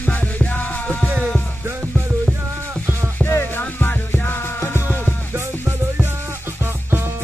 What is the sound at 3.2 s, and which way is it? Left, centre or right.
Music, left.